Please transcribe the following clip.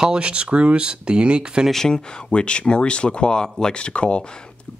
Polished screws, the unique finishing, which Maurice Lacroix likes to call